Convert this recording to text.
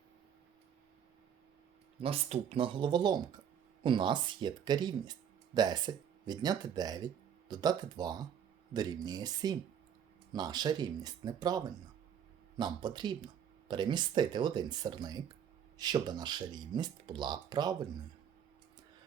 Наступна головоломка. У нас є така рівність. 10 відняти 9, додати 2 дорівнює 7. Наша рівність неправильна. Нам потрібно перемістити один сірник, щоб наша рівність була правильною.